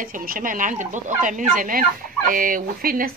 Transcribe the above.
يا مشامه أنا عندي الباط قاطع من زمان، وفي ناس.